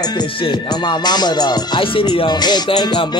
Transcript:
This shit on my mama though. I City on everything. I'm